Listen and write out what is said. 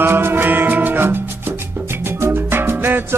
Finca.